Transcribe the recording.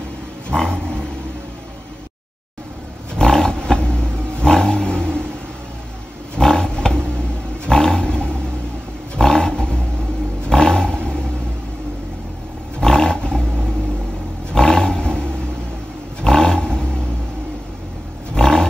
(no speech)